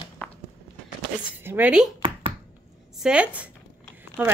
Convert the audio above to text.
It's ready? Set. All right.